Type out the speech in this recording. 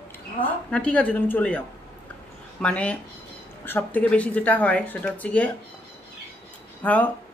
না ঠিক আছে, তুমি চলে যাও। মানে সব থেকে বেশি যেটা হয় সেটা হচ্ছে গিয়ে, ধরো।